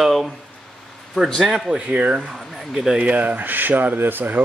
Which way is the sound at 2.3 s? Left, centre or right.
Centre.